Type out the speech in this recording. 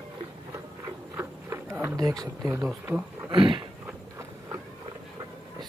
आप देख सकते हो दोस्तों।